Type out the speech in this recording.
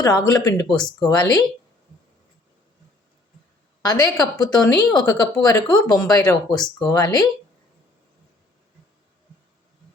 రాగుల పిండి పోసుకోవాలి. అదే కప్పుతోని ఒక కప్పు వరకు బొంబాయి రవ్వ పోసుకోవాలి.